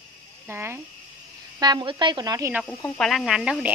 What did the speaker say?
Đấy. Và mỗi cây của nó thì nó cũng không quá là ngắn đâu, để.